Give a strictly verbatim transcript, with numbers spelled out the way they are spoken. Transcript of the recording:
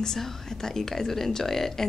So I thought you guys would enjoy it. And